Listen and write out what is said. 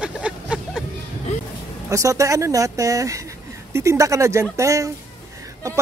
O, so, te, ano na, te? Titinda ka na dyan, te.